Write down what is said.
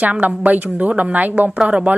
ចាំដើម្បីជំនួសតំណែងបងប្រុសរបស់។